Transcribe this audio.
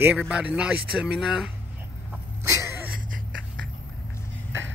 Everybody nice to me now.